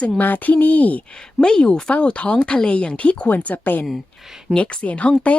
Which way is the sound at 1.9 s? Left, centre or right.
Left.